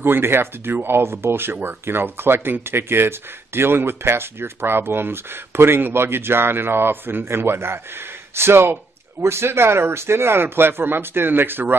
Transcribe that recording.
Going to have to do all the bullshit work, you know, collecting tickets, dealing with passengers' problems, putting luggage on and off, and whatnot. So we're sitting on or standing on a platform. I'm standing next to